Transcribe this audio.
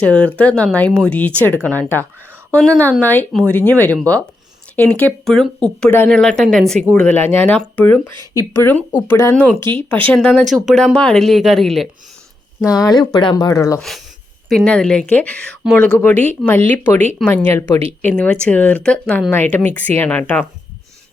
ചേർത്ത് നന്നായി മൊരിയിച്ചെടുക്കണം കേട്ടോ. ഒന്ന് നന്നായി മൊരിഞ്ഞ് വരുമ്പോൾ എനിക്കെപ്പോഴും ഉപ്പിടാനുള്ള ടെൻഡൻസി കൂടുതലാണ്. ഞാൻ അപ്പോഴും ഇപ്പോഴും ഉപ്പിടാൻ നോക്കി, പക്ഷെ എന്താണെന്ന് വെച്ചാൽ ഉപ്പിടാൻ പാടില്ല ഈ കറിയിൽ, നാളെ ഉപ്പിടാൻ പാടുള്ളൂ. പിന്നെ അതിലേക്ക് മുളക് പൊടി, മല്ലിപ്പൊടി, മഞ്ഞൾപ്പൊടി എന്നിവ ചേർത്ത് നന്നായിട്ട് മിക്സ് ചെയ്യണം കേട്ടോ.